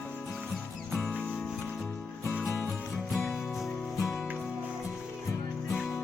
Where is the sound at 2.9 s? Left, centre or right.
Centre.